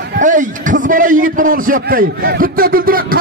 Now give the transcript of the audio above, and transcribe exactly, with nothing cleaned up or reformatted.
Ey, qiz bola yigit bilan olishyapti. Bitta guldurak.